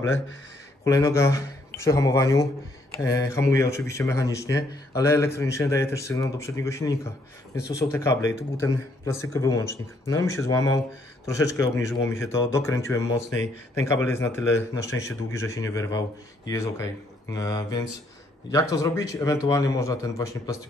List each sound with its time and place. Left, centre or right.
0.0 s speech: left
0.8 s speech: centre